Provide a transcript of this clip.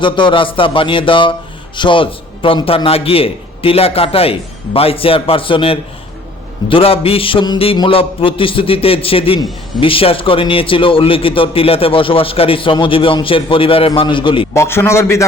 যথাযথ রাস্তা বানিয়ে দেওয়া সহজ পন্থা না গিয়ে টিলা কাটাই ভাইস চেয়ারপারসনের দুরাভিসন্ধিমূলক প্রতিশ্রুতিতে সেদিন বিশ্বাস করে নিয়েছিল উল্লেখিত টিলাতে বসবাসকারী শ্রমজীবী অংশের পরিবারের মানুষগুলি। বক্সনগর বিধান।